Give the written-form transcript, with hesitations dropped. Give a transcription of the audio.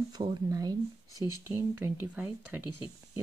4 9 16 25 36।